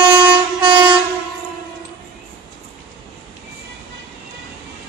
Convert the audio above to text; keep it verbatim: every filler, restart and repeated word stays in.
(no speech)